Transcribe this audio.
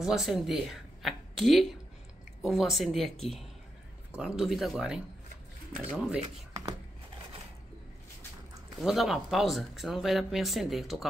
Vou acender aqui ou vou acender aqui? Ficou uma dúvida agora, hein? Mas vamos ver aqui. Eu vou dar uma pausa, que senão não vai dar pra mim acender. Eu tô com a